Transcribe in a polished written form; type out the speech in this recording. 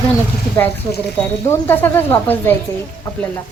ना किती बॅग्स वगैरे तयार आहे. 2 तासातच वापस जायचं आहे आपल्याला.